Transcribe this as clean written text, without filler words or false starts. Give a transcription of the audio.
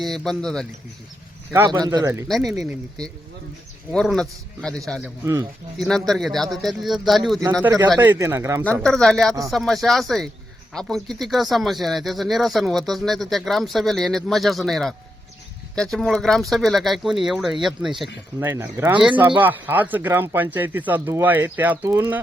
बंद झाली तिची. का बंद झाली? नाही नाही नाही नाही, ते वरूनच आदेश आल्यामुळे ती नंतर घेते. आता त्यातली झाली होती. नंतर घेता झाली. येते ना ग्रामसभा. नंतर झाली. आता समस्या असं आहे, आपण किती का समस्या नाही, त्याचं निरसन होतच नाही, तर त्या ग्रामसभेला येण्यात मजाच नाही राहत. त्याच्यामुळे ग्रामसभेला काय कोणी एवढं येत नाही शक्यतो. नाही ना, ग्रामसभा हाच ग्रामपंचायतीचा दुवा आहे. त्यातून.